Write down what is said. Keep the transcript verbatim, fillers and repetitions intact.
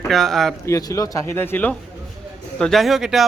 একটা ইয়ে ছিল, চাহিদা ছিল। তো যাই হোক, এটা।